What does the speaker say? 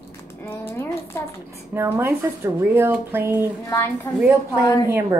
And yours doesn't. No, mine's just a real plain, Mine comes real plain hamburger.